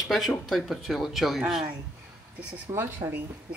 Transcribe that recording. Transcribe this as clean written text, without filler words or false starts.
Special type of chilies. Aye, this is small chili.